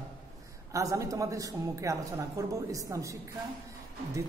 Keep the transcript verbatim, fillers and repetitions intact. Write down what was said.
আজ আমি তোমাদের সম্মুখে আলোচনা করব ইসলাম শিক্ষা।